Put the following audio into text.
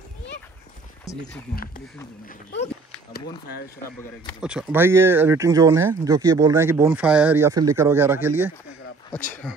Bone fire शराब वगैरह। अच्छा भाई, ये लिटरिंग जोन है जो कि ये बोल रहे हैं कि बोन फायर या फिर लिकर वगैरह के लिए। अच्छा।